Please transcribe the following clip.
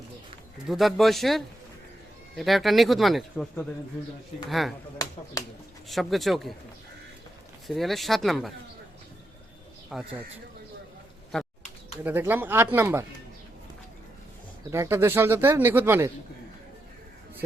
দুদাঁত বয়সের, এটা একটা নিখুঁত মানের। চোষটা দেখেন, ঝুল দেখেন, শিং হ্যাঁ। মাথা দেখেন, সব কিছু দেখেন। সব কিছু ওকে। সিরিয়ালের 7 নাম্বার। আচ্ছা আচ্ছা, এটা দেখলাম 8 নাম্বার। এটা একটা দেশাল জাতের নিখুঁত মানের।